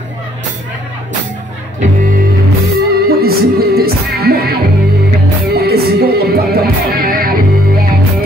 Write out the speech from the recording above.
What is it with this money? Why is it all about the money?